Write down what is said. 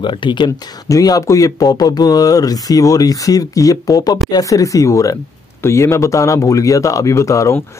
ठीक है, जो ही आपको ये पॉपअप रिसीव, ये पॉपअप कैसे रिसीव हो रहा है तो ये मैं बताना भूल गया था, अभी बता रहा हूँ।